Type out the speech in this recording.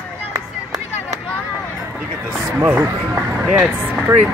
Look at the smoke. Yeah, it's pretty.